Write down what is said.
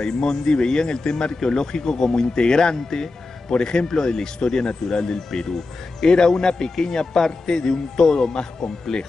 Raimondi veían el tema arqueológico como integrante, por ejemplo, de la historia natural del Perú. Era una pequeña parte de un todo más complejo.